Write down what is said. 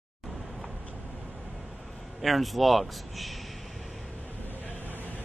Aaron's Vlogs. Shh.